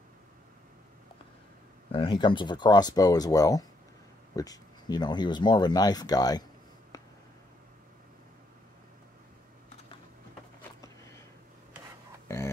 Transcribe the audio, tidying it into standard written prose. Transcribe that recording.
And he comes with a crossbow as well, which, you know, he was more of a knife guy.